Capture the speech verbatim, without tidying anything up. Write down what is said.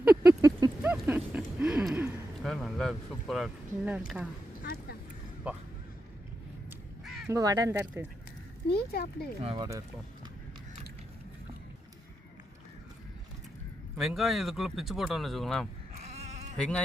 நல்லா இருக்கு, சூப்பராக இருக்கு. நல்லா இருக்கா? பா. உங்கள் வடை இந்த இருக்கு. நீ சாப்பிடு. ஆ, வடை இருக்கும். வெங்காயம் இதுக்குள்ளே பிச்சு போட்டோம்னு வச்சுக்கோங்களேன், வெங்காயம்.